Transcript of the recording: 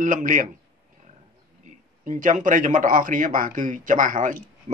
លំលៀង។ អញ្ចឹងប្រិយមិត្តទាំងអស់គ្នា បាទ គឺច្បាស់ហើយ។